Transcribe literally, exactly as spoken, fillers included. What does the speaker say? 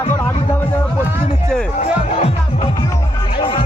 এখন আগুন ঝাঁপের জন্য প্রস্তুতি নিচ্ছে।